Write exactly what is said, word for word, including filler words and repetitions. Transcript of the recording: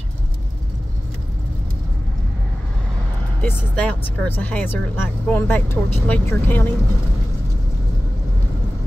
This is the outskirts of Hazard, like going back towards Letcher County.